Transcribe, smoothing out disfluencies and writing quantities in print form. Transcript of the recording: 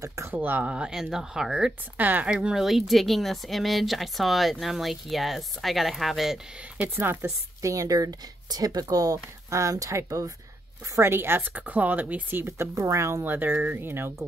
The claw and the heart. I'm really digging this image. I saw it and I'm like, yes, I gotta have it. It's not the standard, typical type of Freddy-esque claw that we see with the brown leather, you know,